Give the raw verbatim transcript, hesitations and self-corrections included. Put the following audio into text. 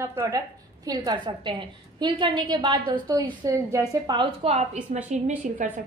Product fill कर सकते हैं। फिल करने के बाद दोस्तों इस जैसे पाउच को आप इस मशीन में सील कर सकते हैं।